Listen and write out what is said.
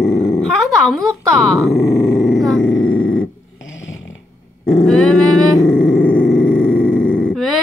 하나도 안 무섭다. 왜? 왜?